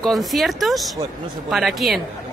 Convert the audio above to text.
¿Conciertos? ¿Para quién?